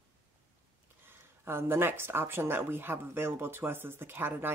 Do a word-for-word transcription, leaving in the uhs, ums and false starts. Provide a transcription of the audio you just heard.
Um, the next option that we have available to us is the Katadyn.